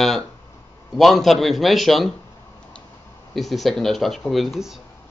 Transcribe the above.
One type of information is the secondary structure probabilities.